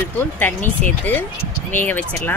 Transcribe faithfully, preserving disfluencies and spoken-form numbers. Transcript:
தூள் தண்ணி சேர்த்து வேக வச்சிடலாம்.